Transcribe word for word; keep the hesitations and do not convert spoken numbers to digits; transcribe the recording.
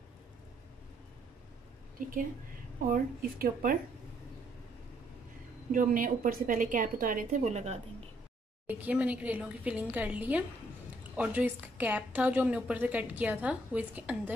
ठीक है। और इसके ऊपर जो हमने ऊपर से पहले कैप उतारे थे वो लगा देंगे। देखिए मैंने करेलों की फिलिंग कर ली है और जो इसका कैप था जो हमने ऊपर से कट किया था वो इसके अंदर।